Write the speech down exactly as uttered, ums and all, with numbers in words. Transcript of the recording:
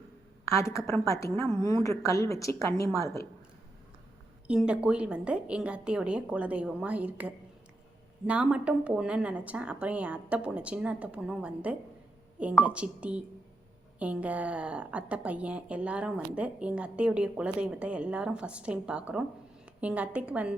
அதுக்கப்புறம் பார்த்திங்கன்னா மூன்று கல் வச்சு கன்னிமார்கள். இந்த கோயில் வந்து எங்கள் அத்தையோடைய குலதெய்வமாக இருக்குது. நான் மட்டும் போனேன்னு நினச்சேன். அப்புறம் என் அத்தை பொண்ணு, சின்ன அத்தை பொண்ணும் வந்து, எங்கள் சித்தி, எங்கள் அத்தை பையன் எல்லாரும் வந்து எங்கள் அத்தையுடைய குலதெய்வத்தை எல்லாரும் ஃபஸ்ட் டைம் பார்க்குறோம். எங்கள் அத்தைக்கு வந்து.